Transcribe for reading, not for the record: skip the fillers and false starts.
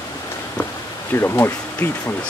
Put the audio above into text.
Dude, I'm only feet from the